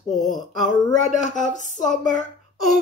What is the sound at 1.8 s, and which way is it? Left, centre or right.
Speech, centre.